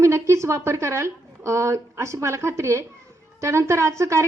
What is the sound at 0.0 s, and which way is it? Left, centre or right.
A woman's voice, right.